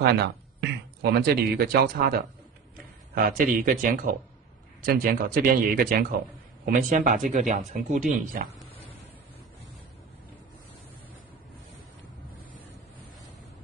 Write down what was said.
块呢，我们这里有一个交叉的，这里一个剪口，正剪口，这边有一个剪口，我们先把这个两层固定一下。